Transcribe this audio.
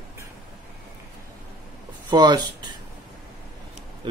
First.